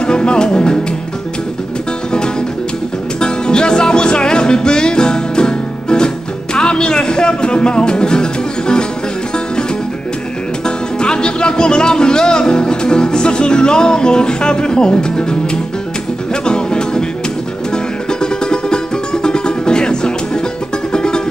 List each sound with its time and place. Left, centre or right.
0.0 s music: left
3.2 s music: left
11.0 s music: left
16.4 s music: left
18.2 s music: left